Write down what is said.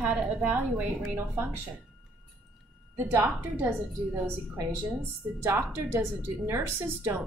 How to evaluate renal function. The doctor doesn't do those equations. The doctor doesn't do, nurses don't.